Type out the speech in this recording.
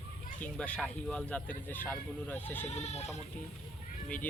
কিংবা শাহিওয়াল জাতের যে সারগুলো রয়েছে সেগুলো মোটামুটি মিডিয়াম।